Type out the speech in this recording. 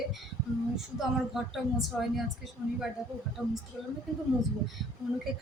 শুধু আমার ঘরটা মোছা হয়নি, আজকে শনিবার, দেখো ঘরটা মুছতে পারলাম না, কিন্তু মুছবো। মনুকে।